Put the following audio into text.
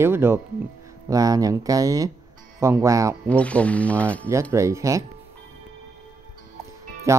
Được là những cái phần quà vô cùng giá trị khác cho.